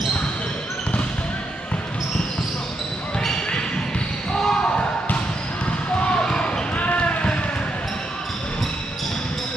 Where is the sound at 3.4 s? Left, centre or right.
Left.